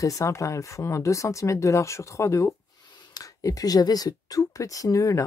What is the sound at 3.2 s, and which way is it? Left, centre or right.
Speech, left.